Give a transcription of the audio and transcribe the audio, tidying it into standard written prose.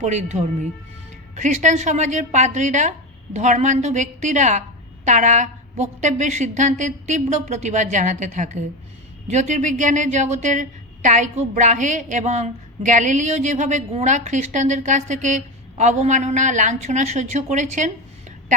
বিপরীতধর্মী। খ্রিস্টান সমাজের পাদ্রীরা, ধর্মান্ধ ব্যক্তিরা তারা বক্তব্যের সিদ্ধান্তের তীব্র প্রতিবাদ জানাতে থাকে। জ্যোতির্বিজ্ঞানের জগতের টাইকো ব্রাহে এবং গ্যালিলিও যেভাবে গোঁড়া খ্রিস্টানদের কাছ থেকে অবমাননা, লাঞ্ছনা সহ্য করেছেন,